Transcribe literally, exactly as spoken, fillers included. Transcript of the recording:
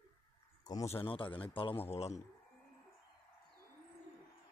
¿Cómo se nota que no hay palomas volando?